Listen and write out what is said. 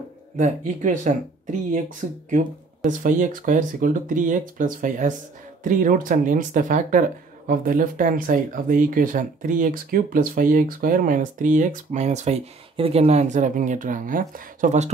The equation 3x cube plus 5x square is equal to 3x plus 5 has three roots and hence the factor of the left hand side of the equation 3x cube plus 5x square minus 3x minus 5. இதுக்கு என்ன answer அப்படின்னு கேட்டிருக்காங்க. So first.